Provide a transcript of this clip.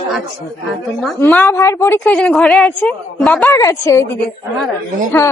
আচ্ছা, আর তোর মা? মা ভাইয়ের পরীক্ষা, ওই জন্য ঘরে আছে, বাবা গেছে ওইদিকে। হ্যাঁ।